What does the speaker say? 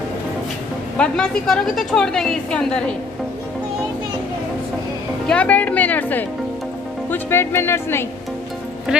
बदमाशी करोगे तो छोड़ देंगे इसके अंदर ही। क्या बैड मैनर्स है? कुछ बैड मैनर्स नहीं।